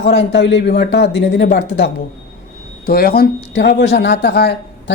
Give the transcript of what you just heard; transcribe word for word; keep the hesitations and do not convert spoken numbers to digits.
করাইন তাহলে এই বিমারটা দিনে দিনে বাড়তে থাকবো। তো এখন টাকা পয়সা না থাকায়।